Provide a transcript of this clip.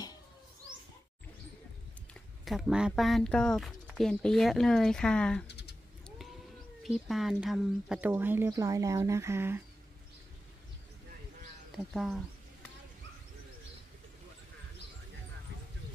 กลับมาบ้านก็เปลี่ยนไปเยอะเลยค่ะ พี่ปานทำประตูให้เรียบร้อยแล้วนะคะ แล้วก็